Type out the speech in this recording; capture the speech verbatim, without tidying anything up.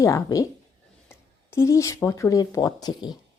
হবে তিরিশ বছরের পর থেকে।